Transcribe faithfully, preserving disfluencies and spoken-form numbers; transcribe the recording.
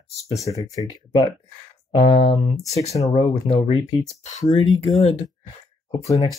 specific figure. But um, six in a row with no repeats, pretty good. Hopefully next